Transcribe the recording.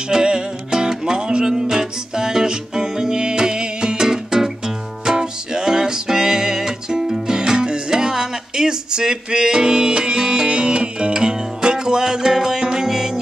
Может быть, станешь умней. Все на свете сделано из цепей. Выкладывай мне.